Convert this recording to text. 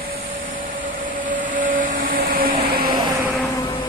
(no speech)